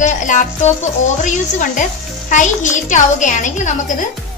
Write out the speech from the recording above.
Laptop over use കൊണ്ട് high heat ആവുകയാണെങ്കിൽ നമുക്കിത്